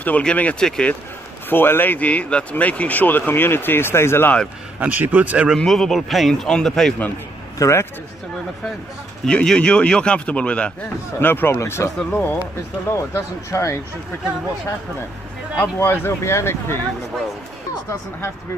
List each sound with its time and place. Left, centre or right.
0.0 s speech: centre
1.5 s speech: left
4.7 s speech: centre
5.6 s speech: centre
7.5 s speech: left
9.2 s speech: centre
11.1 s speech: left
12.1 s speech: left
13.1 s speech: left
15.5 s speech: left